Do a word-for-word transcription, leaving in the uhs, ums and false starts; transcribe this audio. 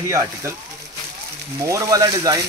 ही article मोर वाला design.